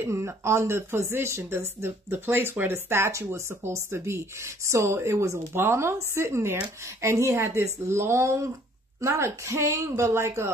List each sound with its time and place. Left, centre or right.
0.0 s speech: right